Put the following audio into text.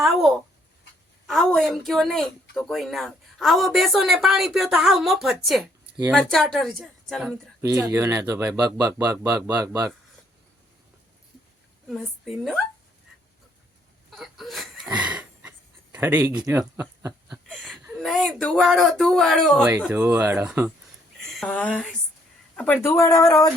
આવો આવો એમ કયો નહીં તો કોઈ ના આવે. આવો બેસો ને પાણી પીઓ તો હાવ મફત છે. એમ? મારે ચા ઠરી જાય. ચાલો મિત્ર. પી લ્યો ને તો ભાઈ, buck buck buck buck buck buck. મસ્તી નો. ઠરી ગયો. નહીં, ધુવાડો ધુવાડો. ભાઈ, ધુવાડો. હા, પણ ધુવાડા વાળો.